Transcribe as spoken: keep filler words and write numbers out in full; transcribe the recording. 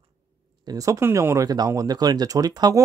소품용으로 이렇게 나온 건데 그걸 이제 조립하고.